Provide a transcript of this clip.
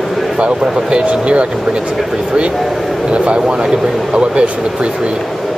If I open up a page in here, I can bring it to the Pre3, and if I want, I can bring a web page from the Pre3